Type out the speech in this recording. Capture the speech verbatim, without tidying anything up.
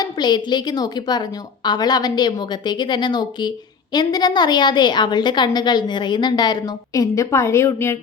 പ്ലേറ്റിലേക്ക് നോക്കി പറഞ്ഞു. അവൾ അവന്റെ മുഖത്തേക്ക് തന്നെ നോക്കി. എന്തിനെന്നറിയാതെ അവളുടെ കണ്ണുകൾ നിറയുന്നുണ്ടായിരുന്നു. എന്റെ പഴയ ഉണ്ണിയേട്ടൻ.